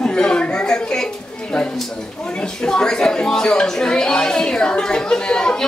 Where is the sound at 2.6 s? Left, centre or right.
Centre.